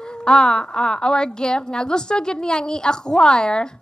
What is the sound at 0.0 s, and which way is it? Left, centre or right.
A woman's voice, centre.